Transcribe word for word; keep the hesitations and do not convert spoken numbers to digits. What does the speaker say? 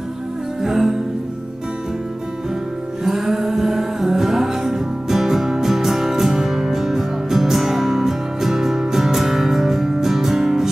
Ah, ah, ah.